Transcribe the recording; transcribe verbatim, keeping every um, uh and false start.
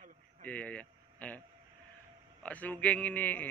Iya, iya, iya. Eh. Pak Sugeng ini.